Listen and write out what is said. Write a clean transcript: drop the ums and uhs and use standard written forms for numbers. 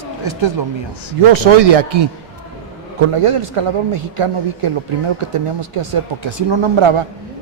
Esto es lo mío. Yo soy de aquí. Con la guía del escalador mexicano vi que lo primero que teníamos que hacer, porque así lo nombraba,